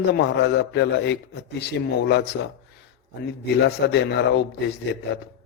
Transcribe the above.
महाराज आपल्याला एक अतिशय मोलाचा आणि दिलासा देणारा उपदेश देतात.